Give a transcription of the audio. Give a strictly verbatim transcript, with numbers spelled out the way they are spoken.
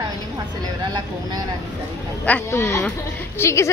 Venimos a celebrarla con una granizadita. Ah, tu Chiquis.